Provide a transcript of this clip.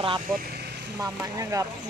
Perabot mamanya nggak.